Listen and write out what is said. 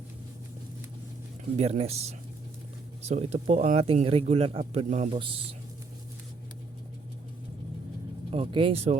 Biyernes. So ito po ang ating regular upload, mga boss. Okay, so